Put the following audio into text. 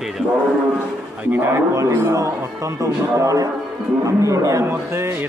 পেয়ে যাবেন। আর গিটারের কোয়ালিটিগুলো অত্যন্ত উন্নত মানের। আপনি ইন্ডিয়ার মধ্যে এর